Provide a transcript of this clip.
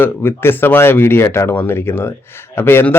വ്യത്യസ്തമായ വീഡിയോ ആയിട്ടാണ് വന്നിരിക്കുന്നത്. അപ്പോൾ എന്താ